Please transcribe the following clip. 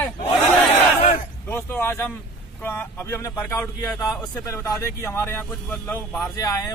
दोस्तों आज हम अभी हमने वर्कआउट किया था, उससे पहले बता दें कि हमारे यहाँ कुछ लोग बाहर से आए हैं।